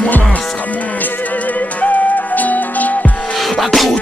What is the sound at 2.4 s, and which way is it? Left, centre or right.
Music, left.